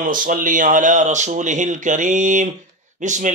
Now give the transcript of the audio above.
Salli ala rasulihil kareem.